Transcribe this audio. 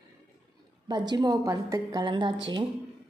பஜ்ஜி மாவு பதத்துக்கு கலந்தாச்சு.